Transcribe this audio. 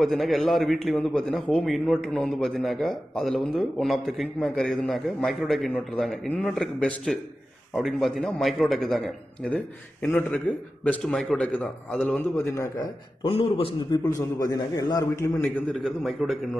பார்த்தீங்கன்னாக்கா எல்லார் வீட்லேயும் வந்து பார்த்தீங்கன்னா ஹோம் இன்வெர்டர்னு வந்து பார்த்தீங்கன்னாக்கா அதில் வந்து one of the king maker எதுனாக்கா Microtek inverter தாங்க. இன்வெர்டருக்கு பெஸ்ட்டு அப்படின்னு பார்த்தீங்கன்னா மைக்ரோடெக் தாங்க. இது இன்வெர்டருக்கு பெஸ்ட்டு மைக்ரோடெக் தான். அதில் வந்து பார்த்தீங்கன்னாக்கா 90% பீப்புள்ஸ் வந்து பார்த்தீங்கன்னாக்கா எல்லார் வீட்லேயுமே இன்றைக்கி வந்து இருக்கிறது மைக்ரோடெக் இன்வெர்டர்.